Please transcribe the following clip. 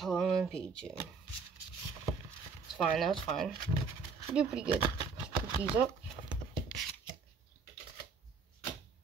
Alolan Pikachu. It's fine, that's fine. We do pretty good. Let's put these up.